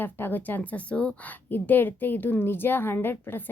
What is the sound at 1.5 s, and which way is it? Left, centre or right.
A woman's voice, left.